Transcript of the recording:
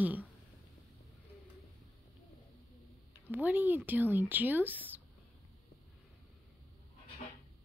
What are you doing, Juice?